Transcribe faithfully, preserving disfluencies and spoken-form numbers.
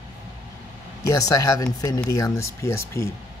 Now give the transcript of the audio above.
Yes, I have Infinity on this P S P.